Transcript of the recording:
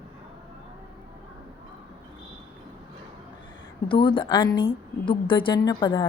दूध आणि दुग्धजन्य पदार्थ.